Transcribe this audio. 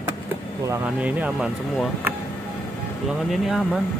Tulangannya ini aman semua. Tulangannya ini aman.